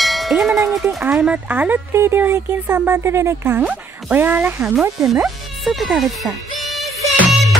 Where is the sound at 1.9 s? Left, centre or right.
Right.